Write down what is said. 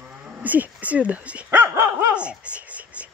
Сюда,